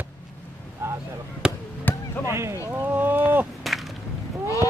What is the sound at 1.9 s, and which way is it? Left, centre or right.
Basketball bounce, left.